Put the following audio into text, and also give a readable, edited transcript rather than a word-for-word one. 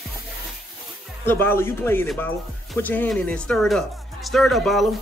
Look, Balo, you play in it, Balo. Put your hand in it, stir it up. Stir it up, Balo.